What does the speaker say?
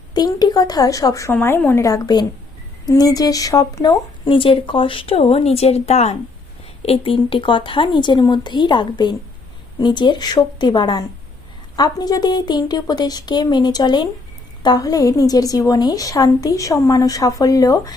তিনটি কথা সব সময় মনে রাখবেন: নিজের স্বপ্ন, নিজের কষ্ট, নিজের দান। এই তিনটি কথা নিজের মধ্যেই রাখবেন। নিজের শক্তি বাড়ান। আপনি যদি এই তিনটি উপদেশকে মেনে চলেন, তাহলে নিজের জীবনে শান্তি, সম্মান ও সাফল্য।